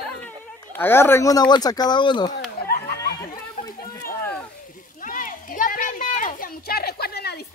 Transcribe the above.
Agarren una bolsa cada uno. Yo primero. Muchachos, recuerden la distancia.